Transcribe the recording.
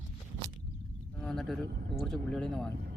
വന്നിട്ടൊരു torch പുള്ളിയുടെ നിന്ന് വാങ്ങി.